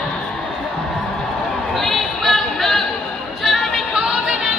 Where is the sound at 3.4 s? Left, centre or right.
Centre.